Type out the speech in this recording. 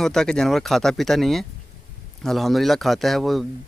होता कि जानवर खाता पीता नहीं है, अल्हम्दुलिल्लाह खाता है वो।